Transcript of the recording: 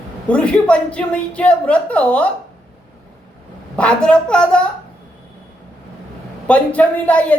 ऋषी पंचमीचे व्रत भाद्रपद पंचमीला.